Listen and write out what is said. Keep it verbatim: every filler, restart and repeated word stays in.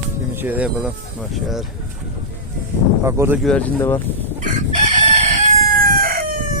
Şimdi şöyle yapalım. Başlar. Bak orada güvercin de var.